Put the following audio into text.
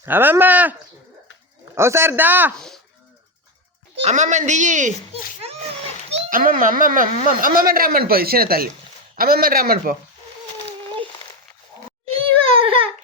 అమ్మమ్మ ఒకసారి దా. అమ్మమ్మ దిగి. అమ్మమ్మ అమ్మమ్మ అమ్మమ్మ అమ్మమ్మని రమ్మని పో. చిన్న తల్లి, అమ్మమ్మని రమ్మని పో.